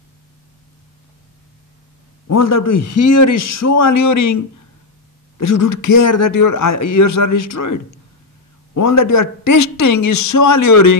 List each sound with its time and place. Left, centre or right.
2.2 s a man's voice: left
5.4 s a man's voice: left
5.7 s speech: left
5.9 s a man's voice: left
6.3 s a man's voice: left